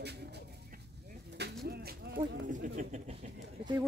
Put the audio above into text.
Ой, это его.